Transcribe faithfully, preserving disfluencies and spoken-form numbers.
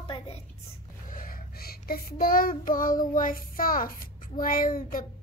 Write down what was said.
Open it. The small ball was soft, while the